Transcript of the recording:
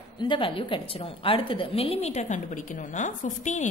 இந்த வேல்யூ கிடைச்சிரும். அடுத்தது மில்லிமீட்டர் கண்டுபிடிக்கணும்னா 15.